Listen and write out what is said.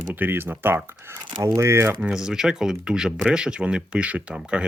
Бути різна, так. Але зазвичай, коли дуже брешуть, вони пишуть там КГ.